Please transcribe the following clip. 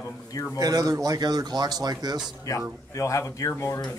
A gear motor. And other clocks like this? Yeah, they'll have a gear motor.